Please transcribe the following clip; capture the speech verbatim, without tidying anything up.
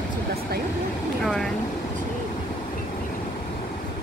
Достает. Wen.